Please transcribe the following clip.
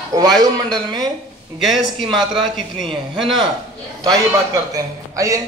वायुमंडल में गैस की मात्रा कितनी है, है ना। तो आइए बात करते हैं। आइए।